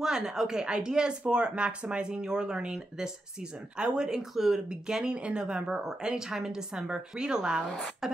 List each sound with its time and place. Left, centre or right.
0.0 s speech: centre
7.6 s a woman's voice: centre